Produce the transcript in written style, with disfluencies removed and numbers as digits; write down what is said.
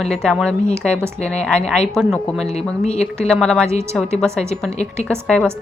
म्हणले, त्यामुळे मीही काय बसले नाही आणि आई पण नको म्हणली. मग मी एकटीला, मला माझी इच्छा होती बसायची, पण एकटी कसं काय बसणार?